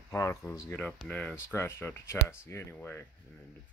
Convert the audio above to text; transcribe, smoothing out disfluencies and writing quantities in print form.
Particles get up in there and scratch up the chassis anyway, and then